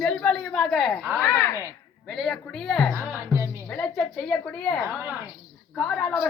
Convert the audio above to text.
செல்வழியுமாக விளையக்கூடிய விளைச்சல் செய்யக்கூடிய காராள.